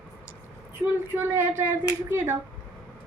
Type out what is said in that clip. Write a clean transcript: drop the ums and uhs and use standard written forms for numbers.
চুল চুলে এটা দিয়ে শুকিয়ে দাও।